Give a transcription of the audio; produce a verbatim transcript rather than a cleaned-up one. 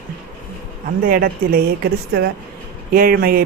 அந்த இடத்திலேயே கிறிஸ்தவ ஏழ்மையை.